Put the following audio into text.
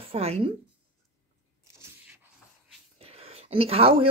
Fijn. En ik hou heel